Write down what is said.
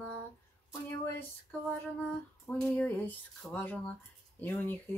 У него есть скважина, у нее есть скважина, и у них.